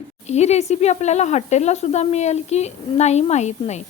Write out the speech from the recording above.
ही recipe आपल्याला हॉटेलला सुद्धा मिळेल की नाही माहीत नाही.